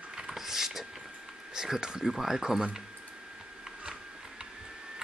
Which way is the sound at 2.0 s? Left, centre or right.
Centre.